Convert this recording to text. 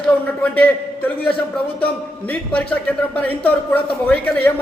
ఉన్నటువంటి తెలుగుదేశం ప్రభుత్వం నీట్ పరీక్షా కేంద్రం పైన ఇంతవరకు కూడా తమ వైఖరిని.